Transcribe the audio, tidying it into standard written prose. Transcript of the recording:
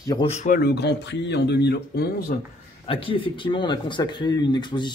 Qui reçoit le Grand Prix en 2011, à qui effectivement on a consacré une exposition.